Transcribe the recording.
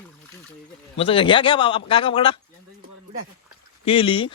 मग घ्या घ्या काका पकडा केली.